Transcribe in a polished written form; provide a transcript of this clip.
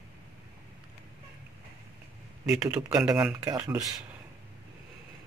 Ditutupkan dengan kardus.